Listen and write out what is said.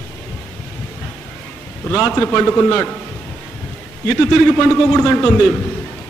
రాత్రి పండుకున్నాడు, ఇటు తిరిగి పండుకోకూడదు అంటుంది.